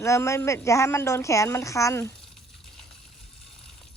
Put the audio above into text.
แล้วไม่อย่าให้มันโดนแขนมันคัน